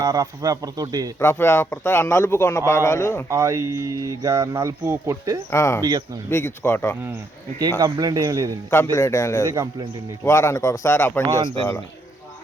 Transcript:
Rough paper తోటి. Rough పేపర్తో ఆ నలుపుగా ఉన్న భాగాలు ఈ నలుపు కొట్టి బిగేస్తున్నాం. బీగించుకోవటం. ఇంకేం కంప్లైంట్ ఏం లేదండి. కంప్లైంట్ ఏం లేదు. ఇదే కంప్లైంట్ అండి. వారానికి ఒకసారి ఆ పని చేసుకోవాలి. అంతేనండి.